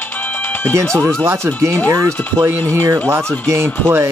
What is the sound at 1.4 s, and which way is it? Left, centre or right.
Speech, right.